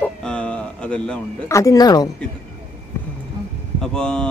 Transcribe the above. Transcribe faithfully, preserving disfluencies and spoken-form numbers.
ആ, അതെല്ലാം ഉണ്ട്. അതിന്നാണോ? ഇത്. അപ്പോൾ.